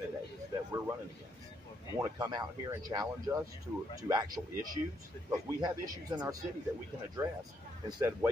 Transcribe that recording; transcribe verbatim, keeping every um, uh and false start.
Candidates that we're running against want to come out here and challenge us to, to actual issues, because we have issues in our city that we can address instead of